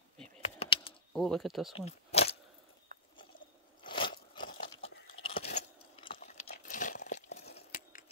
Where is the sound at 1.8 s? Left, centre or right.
Left.